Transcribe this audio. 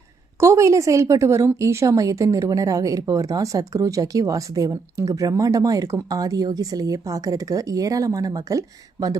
கோவையில் செயல்பட்டு வரும் ஈஷா மையத்தின் நிறுவனராக இருப்பவர் தான் சத்குரு ஜக்கி வாசுதேவன். இங்கு பிரம்மாண்டமாக இருக்கும் ஆதியோகி சிலையை பார்க்கறதுக்கு ஏராளமான மக்கள் வந்து.